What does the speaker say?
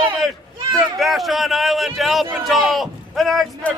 From Vashon Island to Alpental, and I expect.